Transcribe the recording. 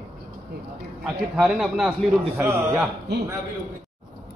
आखिर थारे ने अपना असली रूप दिखाई दिया। या।